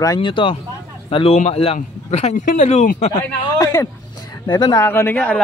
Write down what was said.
Brand new to. Naluma lang. Brand new na luma. Ayan. Na ito nakakunig nga.